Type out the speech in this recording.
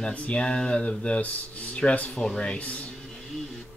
That's the end of this stressful race.